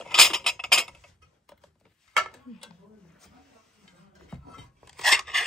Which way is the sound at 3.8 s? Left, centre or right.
Centre.